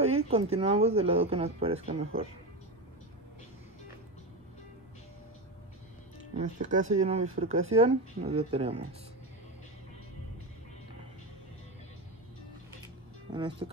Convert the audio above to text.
Y continuamos del lado que nos parezca mejor. En este caso hay una bifurcación, nos detenemos. En este